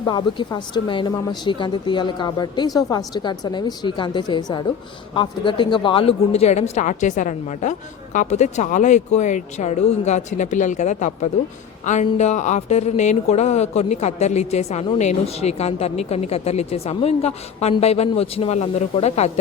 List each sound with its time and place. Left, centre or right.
0.0 s a woman's voice: centre